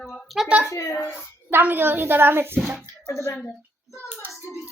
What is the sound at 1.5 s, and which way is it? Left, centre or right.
A woman's voice, right.